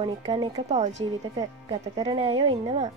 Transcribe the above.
බොනික්කන් එක්ක පවුල් ජීවිත ගත කරන අයෝ ඉන්නවා.